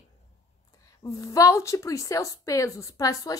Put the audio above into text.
Volte para os seus pesos, para as suas